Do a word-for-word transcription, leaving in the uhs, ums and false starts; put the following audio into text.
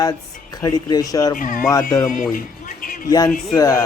खडीक्रेशर मादळमोही यांचं.